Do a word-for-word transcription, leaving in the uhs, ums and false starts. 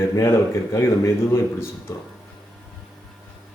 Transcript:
மேலே வைக்கிறதுக்காக இதை மெதுவாக இப்படி சுற்றுறோம்.